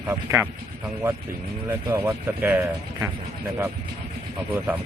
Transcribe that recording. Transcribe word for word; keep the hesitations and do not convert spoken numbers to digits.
ครับ ครับ ทั้งวัดสิงห์และก็วัดสแก ครับ นะครับอำเภอสาม